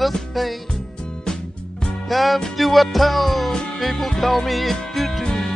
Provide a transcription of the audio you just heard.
The same. Can't do what people tell me to do.